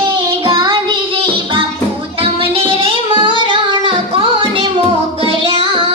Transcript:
ગાંધીજી બાપુ, તમને રે મરણ કોને મોકલ્યા?